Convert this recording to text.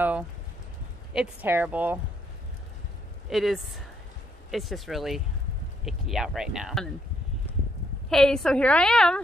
It's terrible. It's just really icky out right now. Hey, so here I am.